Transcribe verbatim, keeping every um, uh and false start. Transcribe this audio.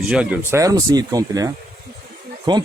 Rica ediyorum. Sayar mısın Yiğit komple ya? Komple.